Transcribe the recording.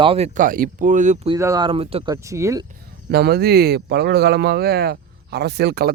தவெக இப்பொழுது புதிதாக ஆரம்பித்த கட்சியில் நமது பல வருட காலமாக அரசியல் கள.